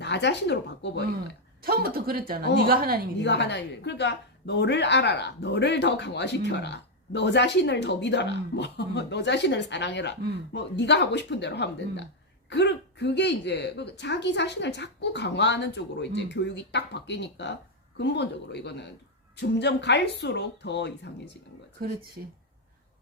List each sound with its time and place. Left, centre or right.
0.0 s a woman's voice: left
1.6 s speech: right
3.2 s a woman's voice: left